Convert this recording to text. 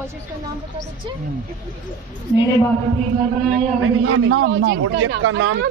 Project का नाम बता बच्चे। मैंने बाबा घर बनाया। नाम प्रोजेक्ट का नाम।